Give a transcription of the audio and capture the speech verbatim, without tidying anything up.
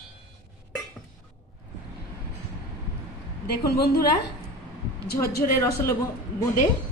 দেখুন বন্ধুরা, ঝরঝরে রসালো বোঁদে।